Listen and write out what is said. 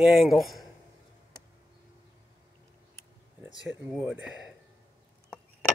Angle, and it's hitting wood.